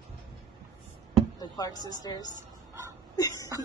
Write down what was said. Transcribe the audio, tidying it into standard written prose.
The Clark Sisters.